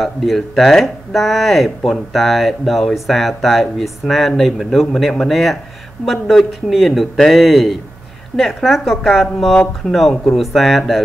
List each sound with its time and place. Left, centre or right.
0.0 s speech: centre